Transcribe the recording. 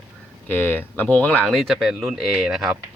โอเคลำโพงข้างหลังนี่จะเป็นรุ่น A นะครับ